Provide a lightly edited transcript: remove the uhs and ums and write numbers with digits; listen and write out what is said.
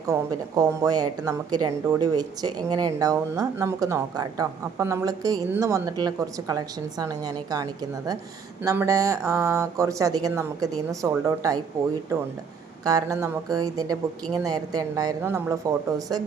കോംബോയായിട്ട് നമുക്ക് രണ്ടും കൂടി വെച്ച് എങ്ങനെ ഉണ്ടാവുമെന്ന് നമുക്ക് നോക്കാം കേട്ടോ. അപ്പോൾ നമ്മൾക്ക് ഇന്ന് വന്നിട്ടുള്ള കുറച്ച് കളക്ഷൻസാണ് ഞാൻ ഈ കാണിക്കുന്നത്. നമ്മുടെ കുറച്ചധികം നമുക്ക് ഇതിൽ നിന്ന് സോൾഡ് ഔട്ടായി പോയിട്ടുമുണ്ട്. കാരണം നമുക്ക് ഇതിന്റെ ബുക്കിംഗ് നേരത്തെ ഉണ്ടായിരുന്നു. നമ്മൾ ഫോട്ടോസ്.